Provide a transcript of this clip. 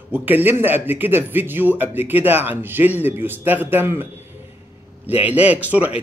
واتكلمنا قبل كده في فيديو قبل كده عن جل بيستخدم لعلاج سرعة.